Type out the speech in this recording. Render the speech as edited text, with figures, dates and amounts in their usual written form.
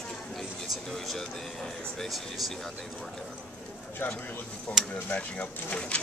We can get to know each other and basically just see how things work out. John, who are you looking forward to matching up with?